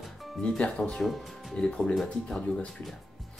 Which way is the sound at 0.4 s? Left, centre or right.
Left.